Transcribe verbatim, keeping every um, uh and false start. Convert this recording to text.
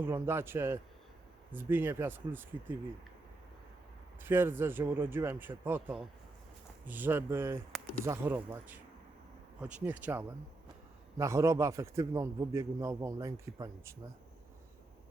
Oglądacie Zbigniew Jaskulski T V. Twierdzę, że urodziłem się po to, żeby zachorować, choć nie chciałem, na chorobę afektywną dwubiegunową, lęki paniczne.